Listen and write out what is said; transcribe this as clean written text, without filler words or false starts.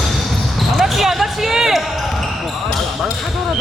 안 다치게, 안 다치게!